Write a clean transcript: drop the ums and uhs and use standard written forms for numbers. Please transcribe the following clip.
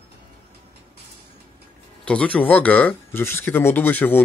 To zwróćcie uwagę, że wszystkie te moduły się włączyły.